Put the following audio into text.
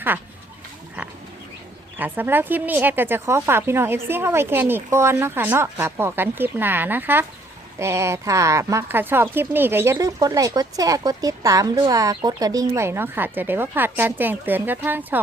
ค่ะ ค่ะ ค่ะสำหรับคลิปนี้แอดก็จะขอฝากพี่น้อง FC เข้าไว้แค่นี้ก่อนเนาะค่ะเนาะค่ะพอกันคลิปหน้านะคะ แต่ถ้ามักค่ะชอบคลิปนี้ก็อย่าลืมกดไลค์กดแชร์กดติดตามหรือว่ากดกระดิ่งไว้เนาะค่ะ จะได้บ่พลาดการแจ้งเตือนกับทางช่อง